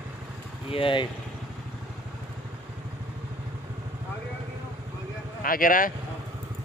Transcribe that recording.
Yay. Agira?